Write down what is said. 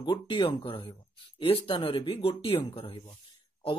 ଗୋଟିଏ ଅଙ୍କ ରହିବ, ଏ ସ୍ଥାନରେ ବି ଗୋଟିଏ ଅଙ୍କ ରହିବ।